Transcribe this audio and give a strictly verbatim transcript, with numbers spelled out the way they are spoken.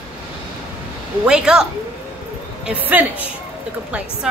Wake up and finish the complaint. Sir.